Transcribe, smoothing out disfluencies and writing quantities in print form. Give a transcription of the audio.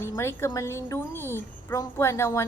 Mereka melindungi perempuan dan wanita.